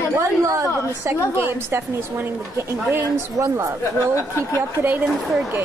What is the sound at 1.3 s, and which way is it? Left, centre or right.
A woman's voice, right.